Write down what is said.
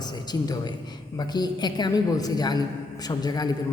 চিনতে হবে। বাকি একে আমি বলছি যে আলিফ সব জায়গায় আলিফের।